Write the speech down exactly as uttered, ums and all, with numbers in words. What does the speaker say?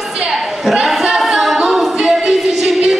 Краса СамГУ две тысячи.